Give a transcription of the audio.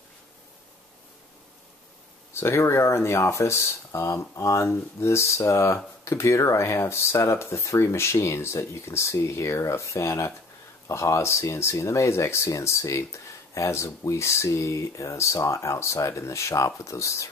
So here we are in the office. On this computer I have set up the three machines that you can see here, a Fanuc, a Haas CNC, and the Mazak CNC, as we saw outside in the shop with those